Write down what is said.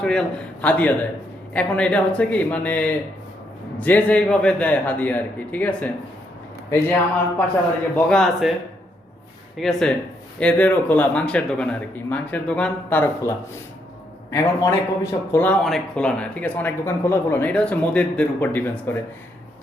Real হাদিয়া দেয়। এখন এটা হচ্ছে কি, মানে যে যেইভাবে দেয় হাদিয়া আর কি, ঠিক আছে। এই যে আমার পাশাপাশি যে বগা আছে, ঠিক আছে, এদেরও খোলা মাংসের দোকান আর কি, মাংসের দোকান তারও খোলা। এখন অনেক কফি শপ খোলা, অনেক খোলা না, ঠিক আছে, অনেক দোকান খোলা, খোলা না। এটা হচ্ছে মোদেরদের উপর ডিপেন্ডস করে।